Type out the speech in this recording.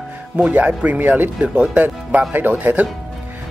Mùa giải Premier League được đổi tên và thay đổi thể thức.